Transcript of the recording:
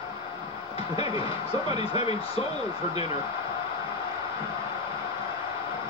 Hey, somebody's having soul for dinner.